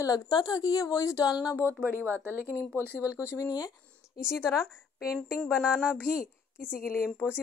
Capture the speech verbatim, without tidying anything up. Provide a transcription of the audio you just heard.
लगता था कि ये वॉइस डालना बहुत बड़ी बात है, लेकिन इम्पॉसिबल कुछ भी नहीं है। इसी तरह पेंटिंग बनाना भी किसी के लिए इम्पॉसिबल।